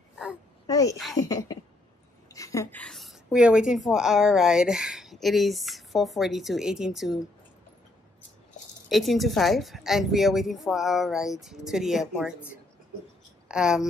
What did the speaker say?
Hey. We are waiting for our ride. It is 4:42, 18 to 5, and we are waiting for our ride to the airport.